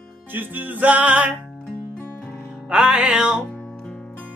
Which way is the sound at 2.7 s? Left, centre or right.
Centre.